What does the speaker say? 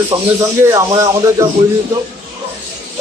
সঙ্গে সঙ্গে আমাদের যা পরিচিত।